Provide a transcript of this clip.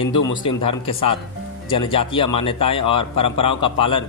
हिंदू मुस्लिम धर्म के साथ जनजातीय मान्यताएं और परंपराओं का पालन।